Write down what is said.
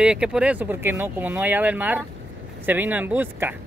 Es que por eso, porque no, como no hallaba el mar, se vino en busca.